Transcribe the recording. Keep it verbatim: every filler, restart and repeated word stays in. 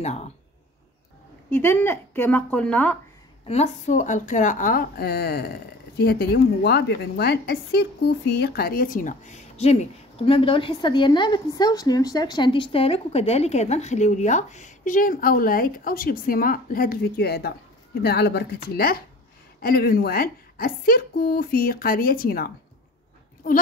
إذا كما قلنا نص القراءة في هذا اليوم هو بعنوان السيرك في قريتنا. جميل. قبل ما نبداو الحصة ديالنا ما تنساوش اللي ما مشتركش عندي اشترك، وكذلك أيضا خليو ليا j'aime أو like أو شي بصمة لهذا الفيديو هذا. إذا على بركة الله، العنوان السيرك في قريتنا.